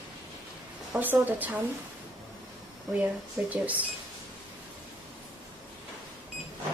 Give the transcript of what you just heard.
Also, the time will reduce.